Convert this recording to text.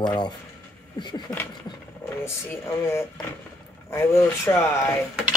Right off. Let me see. I will try.